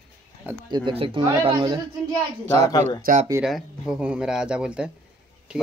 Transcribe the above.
ये देख सकते हो मेरा बानू चा पी रहा है। हो मेरा आजा बोलते हैं। ठीक।